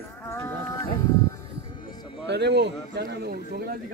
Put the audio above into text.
अरे वो क्या नाम है, डोंगराल जी।